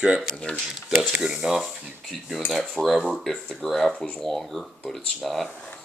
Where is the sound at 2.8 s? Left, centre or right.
Left.